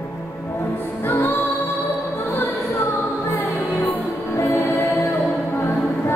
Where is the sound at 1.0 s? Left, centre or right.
Left.